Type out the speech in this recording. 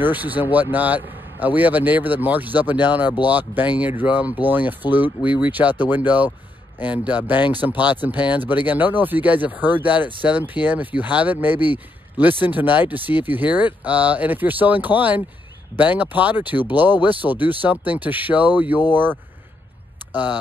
Nurses and whatnot. We have a neighbor that marches up and down our block, banging a drum, blowing a flute. We reach out the window and bang some pots and pans. But again, I don't know if you guys have heard that at 7 p.m. If you haven't, maybe listen tonight to see if you hear it. And if you're so inclined, bang a pot or two, blow a whistle, do something to show your